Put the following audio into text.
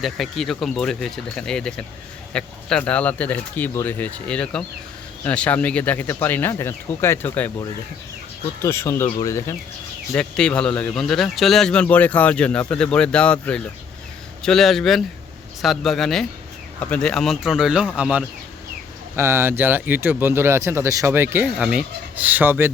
দেখায় কীরকম বড়ি হয়েছে দেখেন, এই দেখেন একটা ডালাতে দেখেন কি বড়ি হয়েছে। এরকম সামনে গিয়ে দেখাতে পারি না, দেখেন থোকায় থোকায় বড়ি, দেখেন কত সুন্দর বড়ি, দেখেন দেখতেই ভালো লাগে। বন্ধুরা চলে আসবেন বড়ি খাওয়ার জন্য, আপনাদের বড়ির দাওয়াত রইল, চলে আসবেন ছাদ বাগানে, আপনাদের আমন্ত্রণ রইল। আমার যারা ইউটিউব বন্ধুরা আছেন তাদের সবাইকে আমি সবে।